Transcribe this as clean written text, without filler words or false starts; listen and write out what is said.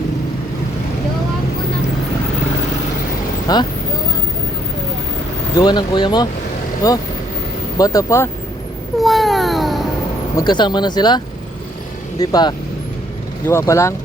Jowa po ng Ha? Jowa po ng kuya. Jowa ng kuya mo? Oh, bata pa? Wow! Magkasama na sila? Hindi pa. Jowa pa lang?